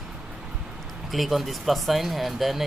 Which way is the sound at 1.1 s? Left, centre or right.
Centre.